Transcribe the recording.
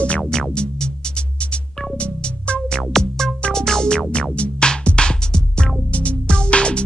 (no speech)